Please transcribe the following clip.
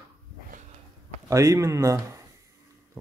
А именно,